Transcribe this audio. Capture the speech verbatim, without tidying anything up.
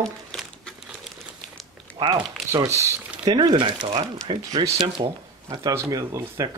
Wow, so it's thinner than I thought, right? It's very simple. I thought it was gonna be a little thicker.